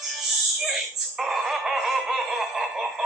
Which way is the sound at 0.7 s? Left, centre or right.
Centre.